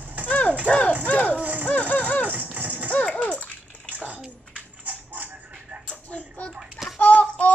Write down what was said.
Oh.